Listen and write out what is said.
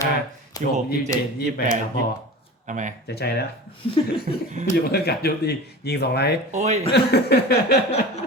26 27 28 พอ ทำไม จะใช่แล้ว ยกเลิกการโจมตียิงสอง life โอ้ย